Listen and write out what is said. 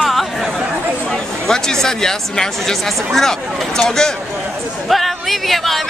But she said yes, and now she just has to clean up. It's all good. But I'm leaving it while I'm